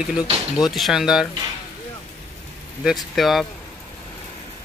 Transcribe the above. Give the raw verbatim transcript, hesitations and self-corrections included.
की लुक बहुत ही शानदार देख सकते हो आप।